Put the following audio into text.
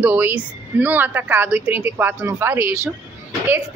2 no atacado e 34 no varejo. Esse